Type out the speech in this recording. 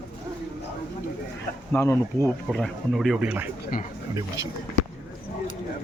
நான் ஒன்று பூ போடுறேன், ஒன்று அப்படியே அப்படிங்களேன். அப்படியே முடிச்சு.